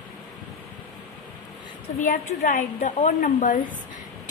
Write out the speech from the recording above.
So we have to write the odd numbers.